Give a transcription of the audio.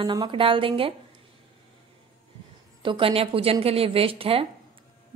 नमक डाल देंगे। तो कन्या पूजन के लिए बेस्ट है।